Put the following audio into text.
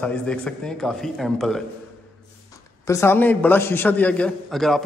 Size देख सकते हैं, काफ़ी एम्पल है। फिर सामने एक बड़ा शीशा दिया गया है। अगर आप